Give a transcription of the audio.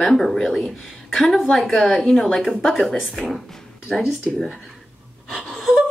Remember, really. Kind of like a, you know, like a bucket list thing. Did I just do that?